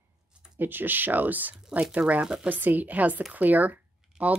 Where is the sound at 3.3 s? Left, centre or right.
Right.